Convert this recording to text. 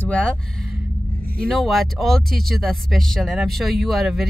Well. You know what? All teachers are special, and I'm sure you are a very